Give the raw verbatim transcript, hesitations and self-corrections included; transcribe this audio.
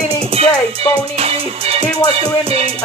Day, Phony, he wants to with me.